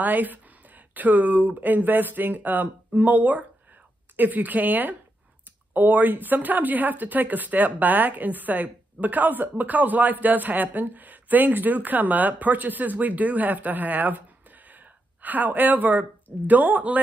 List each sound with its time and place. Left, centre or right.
0.0 s a woman's voice: right
15.2 s a woman's voice: right